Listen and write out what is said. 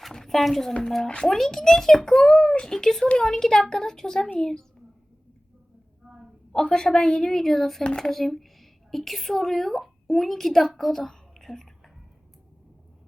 Fen çözelim beraber. 12 dakika olmuş. İki soruyu 12 dakikada çözemeyiz. Arkadaşlar, ben yeni videoda fen çözeyim. İki soruyu 12 dakikada çözdük.